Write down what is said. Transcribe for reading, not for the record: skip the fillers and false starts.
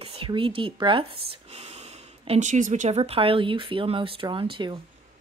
Three deep breaths and choose whichever pile you feel most drawn to.